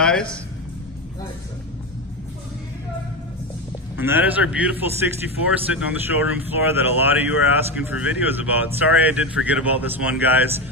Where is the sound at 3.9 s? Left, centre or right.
Centre.